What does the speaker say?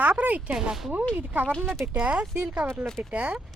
ఆఫరే ఇచ్చాడు నాకు. ఇది కవర్లో పెట్టా, సీల్ కవర్లో పెట్టా.